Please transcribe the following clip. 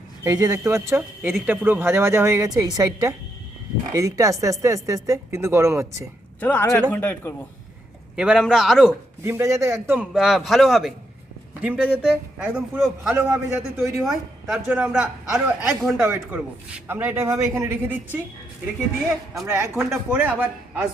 এই যে দেখতে পাচ্ছ, এদিকটা পুরো ভাজা ভাজা হয়ে গেছে, এই সাইডটা, এদিকটা আস্তে আস্তে আস্তে আস্তে কিন্তু গরম হচ্ছে। চলো আরো 1 ঘন্টা ওয়েট করবো। এবার আমরা আরও ডিমটা যাতে একদম ভালোভাবে, ডিমটা যাতে একদম পুরো ভালোভাবে যাতে তৈরি হয় তার জন্য আমরা আরও 1 ঘন্টা ওয়েট করব। আমরা এটা এভাবে এখানে রেখে দিচ্ছি, রেখে দিয়ে আমরা 1 ঘন্টা পরে আবার আসবো।